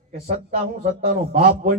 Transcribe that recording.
કે સત્તા હું સત્તાનો બાપ હોય.